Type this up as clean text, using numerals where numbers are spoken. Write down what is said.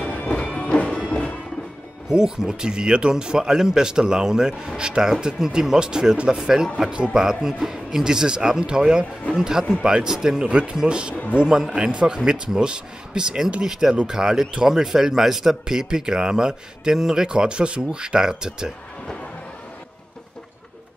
Hochmotiviert und vor allem bester Laune starteten die Mostviertler Fellakrobaten in dieses Abenteuer und hatten bald den Rhythmus, wo man einfach mit muss, bis endlich der lokale Trommelfellmeister Pepe Kramer den Rekordversuch startete.